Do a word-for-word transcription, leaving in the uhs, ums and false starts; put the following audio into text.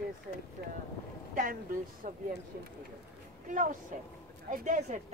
And uh, temples of the ancient period. Closer, a desert.